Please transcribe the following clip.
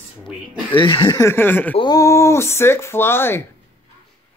Sweet. Ooh, sick fly.